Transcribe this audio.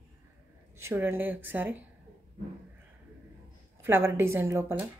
చూడండి ఒకసారి flower design లోపల.